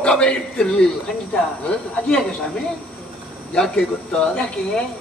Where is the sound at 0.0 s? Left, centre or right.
Left.